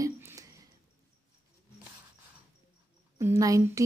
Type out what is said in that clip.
19।